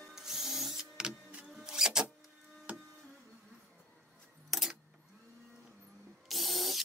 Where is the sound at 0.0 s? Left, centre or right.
Centre.